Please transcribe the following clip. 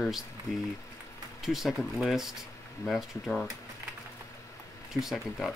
Here's the 2-second list, Master Darque, 2 second dot.